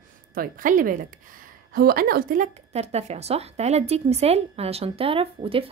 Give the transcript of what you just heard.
طيب خلي بالك، هو أنا قلت لك ترتفع صح؟ تعالى اديك مثال علشان تعرف وتفهم.